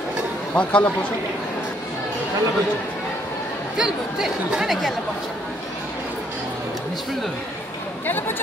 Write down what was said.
Ha, kalla pocha. Kalla pocha. Til bu, til. Mana kalla pocha. Nechi puldan? Kalla pocha.